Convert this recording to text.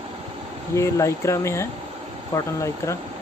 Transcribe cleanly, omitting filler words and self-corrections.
ये लाइक्रा में है, कॉटन लाइक्रा।